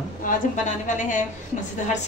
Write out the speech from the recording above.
आज हम बनाने वाले हैं मज़ेदार।